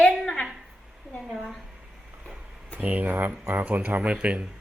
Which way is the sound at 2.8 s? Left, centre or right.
Right.